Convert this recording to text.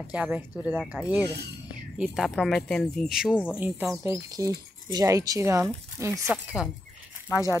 Aqui a abertura da caieira e tá prometendo vir chuva, então teve que já ir tirando e ensacando. Mas já